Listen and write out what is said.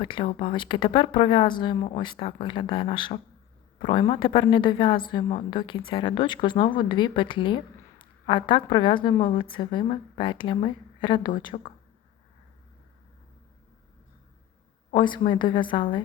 Петля убавочки. Тепер пров'язуємо, ось так виглядає наша пройма. Тепер не дов'язуємо до кінця рядочку знову дві петлі, а так пров'язуємо лицевими петлями рядочок. Ось ми дов'язали.